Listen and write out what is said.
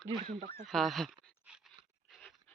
1.5 घंटा। ହଁ, ହଁ।